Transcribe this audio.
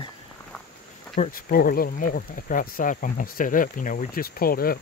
We'll explore a little more after I decide if I'm gonna set up. You know, we just pulled up.